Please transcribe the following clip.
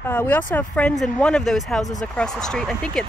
We also have friends in one of those houses across the street. I think it's